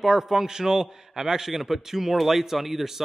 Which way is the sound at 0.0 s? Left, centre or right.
Centre.